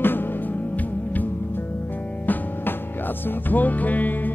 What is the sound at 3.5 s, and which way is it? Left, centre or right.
Music, left.